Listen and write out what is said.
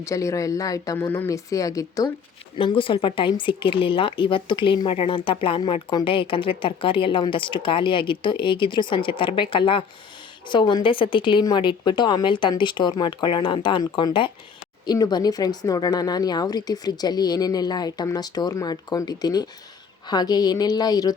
ಫ್ರಿಜ್ಜಲ್ಲಿರೋ ಎಲ್ಲ item Messi ಆಗಿತ್ತು. ನನಗೂ ಸ್ವಲ್ಪ ಟೈಮ್ ಸಿಕ್ಕಿರಲಿಲ್ಲ. ಇವತ್ತು ಕ್ಲೀನ್ ಮಾಡೋಣ ಅಂತ ಪ್ಲ್ಯಾನ್ ಮಾಡಿಕೊಂಡೆ. ಯಾಕಂದರೆ ತರಕಾರಿ ಎಲ್ಲ ಒಂದಷ್ಟು ಖಾಲಿಯಾಗಿತ್ತು. ಹೇಗಿದ್ರೂ ಸಂಜೆ ತರಬೇಕಲ್ಲ, ಸೊ ಒಂದೇ ಸತಿ ಕ್ಲೀನ್ ಮಾಡಿ ಇಟ್ಬಿಟ್ಟು ಆಮೇಲೆ ತಂದು ಸ್ಟೋರ್ ಮಾಡ್ಕೊಳ್ಳೋಣ ಅಂತ ಅಂದ್ಕೊಂಡೆ. ಇನ್ನು ಬನ್ನಿ ಫ್ರೆಂಡ್ಸ್, ನೋಡೋಣ ನಾನು ಯಾವ ರೀತಿ ಫ್ರಿಜ್ಜಲ್ಲಿ ಏನೇನೆಲ್ಲ ಐಟಮ್ನ ಸ್ಟೋರ್ ಮಾಡ್ಕೊಂಡಿದ್ದೀನಿ, ಹಾಗೆ ಏನೆಲ್ಲ ಇರುತ್ತೆ.